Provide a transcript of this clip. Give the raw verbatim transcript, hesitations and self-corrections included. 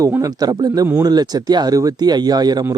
Owner தரப்புலேருந்து மூணு லட்சத்தி அறுபத்தி ஐயாயிரம்.